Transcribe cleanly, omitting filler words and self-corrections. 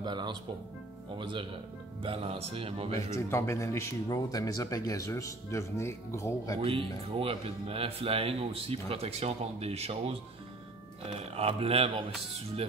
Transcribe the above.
Balance pour, on va dire, balancer un mauvais jeu. Ben, ton Benalish Hero, ta Mesa Pegasus devenait gros rapidement. Oui, gros rapidement. Flying aussi, protection contre des choses. En blanc, bon, ben, si tu voulais